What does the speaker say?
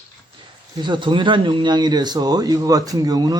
그래서 동일한 용량이라서 이거 같은 경우는